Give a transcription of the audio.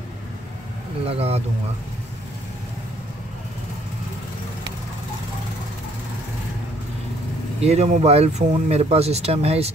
लगा दूंगा। ये जो मोबाइल फ़ोन मेरे पास इस टाइम है, इस।